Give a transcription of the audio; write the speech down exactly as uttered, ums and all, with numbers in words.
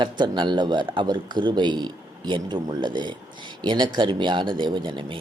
கர்த்தர் நல்லவர், அவர் கிருபை என்றும் உள்ளது. எனக்கு அருமையான தேவஜனமே.